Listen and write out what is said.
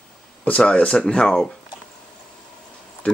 Og så har jeg sat den herop.